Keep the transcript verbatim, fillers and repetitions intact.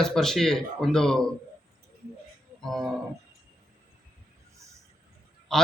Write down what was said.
ಸ್ಪರ್ಶಿ ಒಂದು ಆ,.